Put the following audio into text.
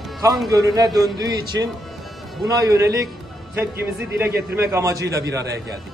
Kan gölüne döndüğü için buna yönelik tepkimizi dile getirmek amacıyla bir araya geldik.